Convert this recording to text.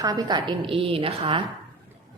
ค่าพิกัด NE นะคะ